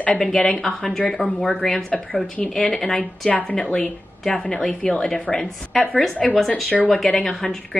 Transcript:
I've been getting 100 or more grams of protein in, and I definitely, definitely feel a difference. At first, I wasn't sure what getting 100